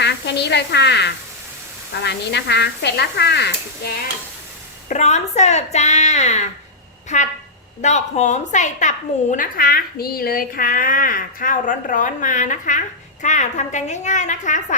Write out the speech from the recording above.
แค่นี้เลยค่ะ ประมาณนี้นะคะ เสร็จแล้วค่ะปิดแก๊ส พร้อมเสิร์ฟจ้า ผัดดอกหอมใส่ตับหมูนะคะ นี่เลยค่ะ ข้าวร้อนๆมานะคะ ค่ะทำกันง่าย ๆนะคะ